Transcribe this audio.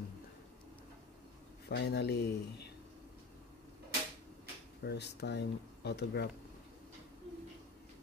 Finally, first time autograph.